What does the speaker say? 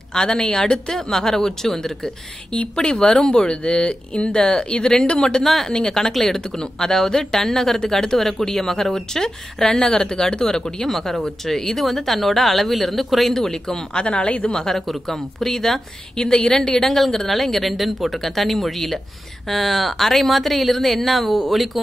அதனை அடுத்து மகர ஒற்று வந்திருக்கு. இப்படி வரும்பொழுது இது ரெண்டு மட்டும்தான் நீங்க கணக்குல எடுத்துக்கணும். அதாவது டன் நகரத்துக்கு அடுத்து வரக்கூடிய மகர ஒற்று, ரன் நகரத்துக்கு அடுத்து வரக்கூடிய மகர ஒற்று, இது வந்து தன்னோட அளவிலிருந்து குறைந்து ஒலிக்கும். அதனால இது மகர குறுக்கம். புரியுதா? இந்த இரண்டு இடங்கள்ங்கிறதுனால இங்க ரெண்டுன்னு போட்டிருக்கேன் தனி மொழியில. அரை மாத்திரையிலிருந்து என்ன ஒலிக்கும்?